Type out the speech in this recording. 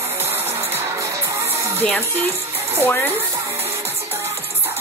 Dancey horns.